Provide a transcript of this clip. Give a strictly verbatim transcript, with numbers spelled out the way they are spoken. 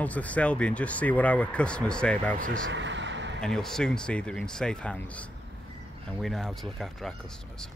Of Selby and just see what our customers say about us, and you'll soon see that we're in safe hands and we know how to look after our customers.